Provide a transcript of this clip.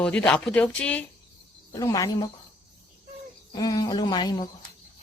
어디도 아프대 없지? 얼른 많이 먹어. 응, 얼른 많이 먹어.